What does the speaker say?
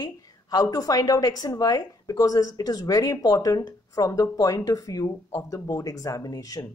How to find out x and y? Because it is very important from the point of view of the board examination.